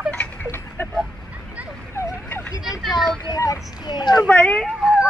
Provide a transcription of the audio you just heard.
किधर जाओगे बच के? भाई।